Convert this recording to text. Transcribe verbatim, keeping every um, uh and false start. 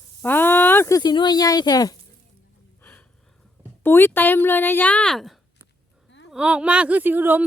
อ๋อคือสีหน่วยใหญ่แท้ ปุ๋ยเต็มเลยนะย่า ออกมาคือสีอุดม